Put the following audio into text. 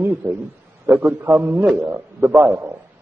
Anything that could come near the Bible.